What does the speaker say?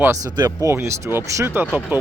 Вас іде повністю обшита, тобто.